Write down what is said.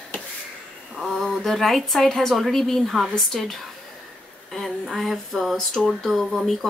The right side has already been harvested, and I have stored the